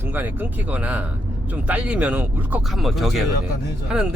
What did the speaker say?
중간에 끊기거나 좀 딸리면은 울컥 한번 그렇죠. 저기 하거든요. 약간 해줘. 하는데.